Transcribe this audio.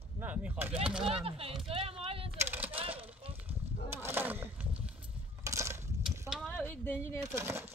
نه، می‌خواد. یه چای بخورین، چای هم آقای. سامان، این دنجی نیست.